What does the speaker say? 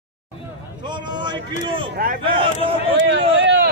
Şoralar yıkıyor.